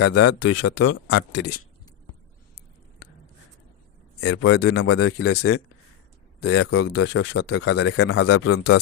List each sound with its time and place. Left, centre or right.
0.0 s a man's voice: left
0.3 s speech: left
0.8 s a man's voice: left
4.2 s speech: left
4.9 s a man's voice: left
6.7 s speech: left
7.0 s a man's voice: left